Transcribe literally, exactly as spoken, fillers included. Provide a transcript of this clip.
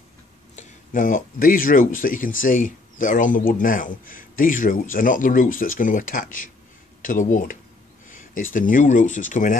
Now these roots that you can see that are on the wood now, these roots are not the roots that's going to attach to the wood. It's the new roots that's coming